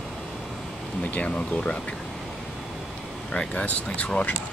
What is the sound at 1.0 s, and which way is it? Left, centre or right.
Speech, left.